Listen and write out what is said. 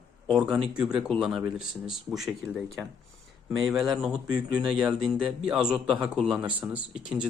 Organik gübre kullanabilirsiniz bu şekildeyken. Meyveler nohut büyüklüğüne geldiğinde bir azot daha kullanırsınız. İkinci